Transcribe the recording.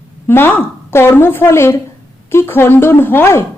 মা, কর্মফলের কি খণ্ডন হয়?